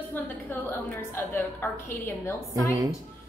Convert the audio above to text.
One of the co-owners of the Arcadia Mill site.